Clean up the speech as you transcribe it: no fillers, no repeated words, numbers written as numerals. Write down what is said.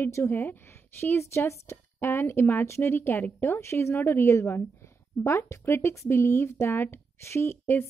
जो है, she is just an imaginary character, she is not a real one, but critics believe that she is.